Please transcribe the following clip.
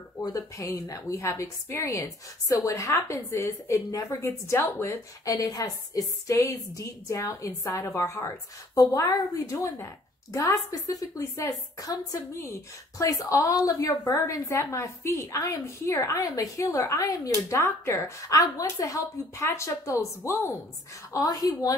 Or the pain that we have experienced. So what happens is it never gets dealt with, and it stays deep down inside of our hearts. But why are we doing that? God specifically says, come to me, place all of your burdens at my feet. I am here. I am a healer. I am your doctor. I want to help you patch up those wounds. All he wants